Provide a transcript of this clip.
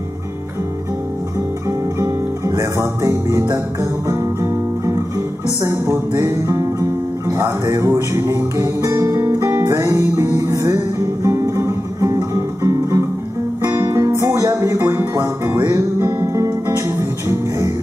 Levantei-me da cama sem poder, até hoje ninguém vem me ver. Fui amigo enquanto eu tive dinheiro.